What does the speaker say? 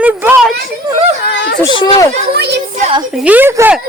Не бачу. Це що? Віка!